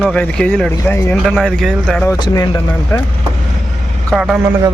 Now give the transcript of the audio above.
ఒక 5 కేజీలు అడిగితే ఏంటన్నా 5 కేజీలు తేడా వచ్చింది ఏంటన్నా అంటే కాటా మీద కదా.